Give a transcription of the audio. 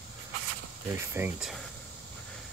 Very faint.